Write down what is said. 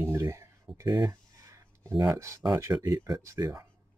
Okay, and that's your 8 bits there.